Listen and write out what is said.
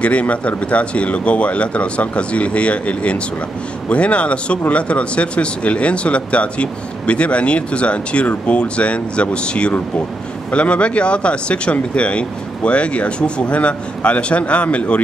Gray matter بتاعتي اللي جوه ال lateral sulcus دي اللي هي ال insula. وهنا على ال superolateral surface ال insula بتاعتي بتبقى near to the anterior pole than the posterior pole. فلما باجي اقطع ال section بتاعي واجي اشوفه هنا علشان اعمل.